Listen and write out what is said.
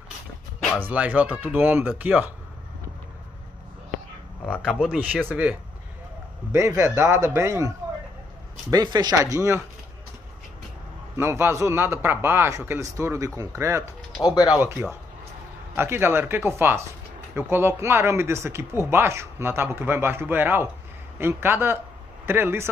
As lajotas tudo úmido aqui, ó. Ela acabou de encher, você vê. Bem vedada, bem, bem fechadinha. Não vazou nada para baixo, aquele estouro de concreto. Ó o beiral aqui, ó. Aqui, galera, o que que eu faço? Eu coloco um arame desse aqui por baixo, na tábua que vai embaixo do beiral, em cada treliça.